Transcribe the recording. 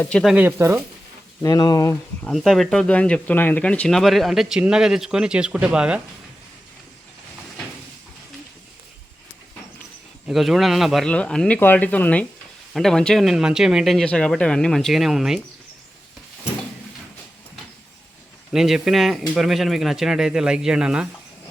ఖచ్చితంగా చెప్తారు. నేను అంతా పెట్టొద్దు అని చెప్తున్నా, ఎందుకంటే చిన్న బర్రె అంటే చిన్నగా తెచ్చుకొని చేసుకుంటే బాగా. ఇక చూడండి అన్న, బర్రెలు అన్ని క్వాలిటీతో ఉన్నాయి. అంటే మంచిగా నేను మంచిగా మెయింటైన్ చేస్తాను కాబట్టి అవన్నీ మంచిగానే ఉన్నాయి. నేను చెప్పిన ఇన్ఫర్మేషన్ మీకు నచ్చినట్టయితే లైక్ చేయండి అన్న.